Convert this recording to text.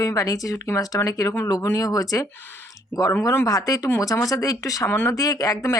আমি বানিয়েছি শুটকি মাছটা, মানে কীরকম লোভনীয় হয়েছে। গরম গরম ভাতে একটু মোচা মোচা দিয়ে একটু সামান্য দিয়ে একদম।